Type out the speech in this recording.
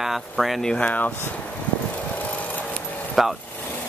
Bath, brand new house. About